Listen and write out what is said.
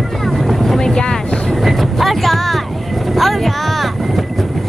Oh my gosh. Oh god. Oh god.